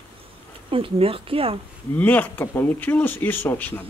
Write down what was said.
Он мягкий, а? Мягко получилось и сочно.